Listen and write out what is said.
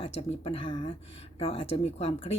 อาจจะมีปัญหา เราอาจจะมีความเครียด